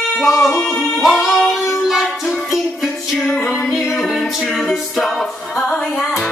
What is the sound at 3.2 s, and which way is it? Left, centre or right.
Music, centre.